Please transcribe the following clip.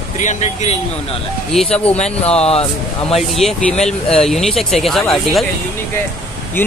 300 की रेंज में होने वाला है। ये सब वुमेन, ये फीमेल यूनिसेक्स है क्या सब आर्टिकल? यूनिक है।